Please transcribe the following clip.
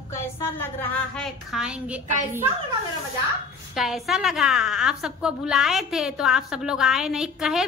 कैसा लग रहा है? खाएंगे। कैसा लगा मेरा मजाक? कैसा लगा? आप सबको बुलाए थे तो आप सब लोग आए नहीं, कहे।